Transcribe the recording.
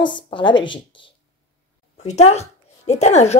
Par la Belgique. Plus tard, l'état-major